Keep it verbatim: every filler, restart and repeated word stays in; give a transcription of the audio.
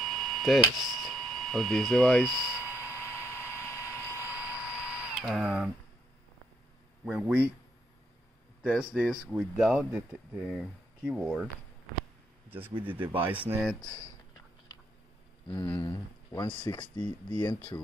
Test of this device. Um, when we test this without the, the keyboard, just with the DeviceNet mm, one sixty D N two.